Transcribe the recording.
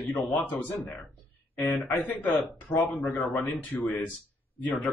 You don't want those in there. And I think the problem we're going to run into is, they're